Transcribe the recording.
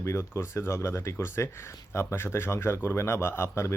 বিরোধ করছে, ঝগড়াঝাটি করছে, আপনার সাথে সংসার করবে না বা আপনার।